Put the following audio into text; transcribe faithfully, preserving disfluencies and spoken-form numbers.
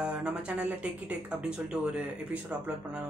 நம்ம சேனலில் techie tech அப்படின்னு சொல்லிட்டு ஒரு எபிசோட் அப்லோட் பண்ணலாம்.